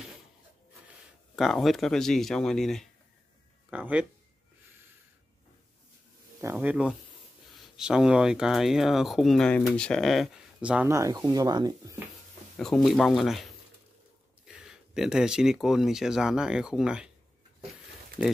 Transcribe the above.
Cạo hết các cái gì trong này đi này. Cạo hết. Cạo hết luôn. Xong rồi cái khung này mình sẽ dán lại khung cho bạn ấy. Cái khung bị bong rồi này. Tiện thể silicone mình sẽ dán lại cái khung này. Để.